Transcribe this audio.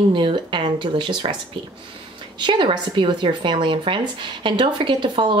New and delicious recipe. Share the recipe with your family and friends, and don't forget to follow